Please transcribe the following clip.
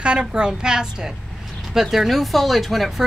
Kind of grown past it, but their new foliage when it first